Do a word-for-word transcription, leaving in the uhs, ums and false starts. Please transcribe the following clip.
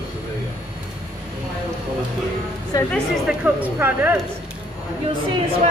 So this is the cooked product. You'll see as well.